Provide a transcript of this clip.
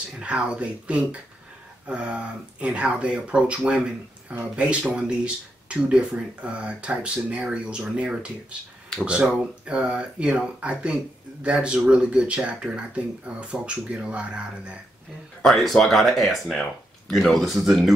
And how they think and how they approach women based on these two different type scenarios or narratives. Okay. So, you know, I think that is a really good chapter, and I think folks will get a lot out of that. Yeah. All right, so I gotta ask now. You know, this is the new